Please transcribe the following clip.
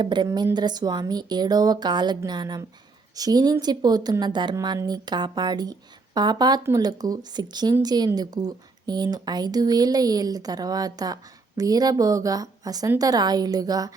బ్రహ్మేంద్ర స్వామి ఏడవ కాలజ్ఞానం. క్షీణించిపోతున్న ధర్మాన్ని కాపాడి పాపాత్ములకు శిక్షించేందుకు నేను 5000 ఏళ్ల తర్వాత వీరభోగ వసంతరాయలుగా.